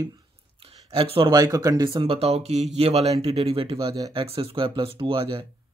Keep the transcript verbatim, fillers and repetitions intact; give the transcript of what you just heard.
X और Y का condition बताओ कि ये वाला एंटी डेरिवेटिव आ जाए, x square plus two आ जाए।